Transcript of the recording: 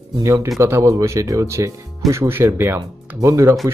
নিয়মটির কথা বলবো সেটি হচ্ছে ফুসফুসের ব্যায়াম। বন্ধুরা,